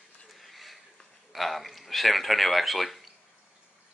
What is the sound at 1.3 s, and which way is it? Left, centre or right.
Speech, centre.